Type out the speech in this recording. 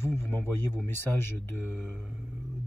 Vous m'envoyez vos messages de